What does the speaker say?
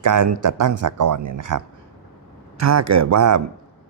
การจัดตั้งสหกรณ์เนี่ยนะครับ ถ้าเกิดว่า